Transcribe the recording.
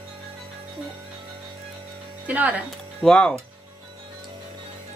తినవారా? Wow.